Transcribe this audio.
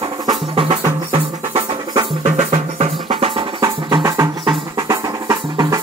(no speech)